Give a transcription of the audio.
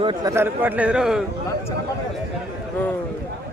అట్లా తలుపుకోవట్లేదు.